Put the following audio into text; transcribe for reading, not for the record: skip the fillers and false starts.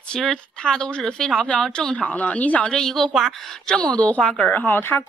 其实它都是非常非常正常的。你想这一个花这么多花根儿哈，它。